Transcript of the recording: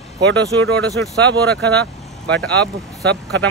Photo shoot वोटो shoot सब हो रखा था, बट अब सब खत्म।